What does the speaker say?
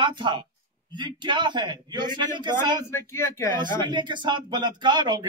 था, ये क्या है? ये ऑस्ट्रेलिया के साथ ने किया क्या है? ऑस्ट्रेलिया के साथ बलात्कार हो गया।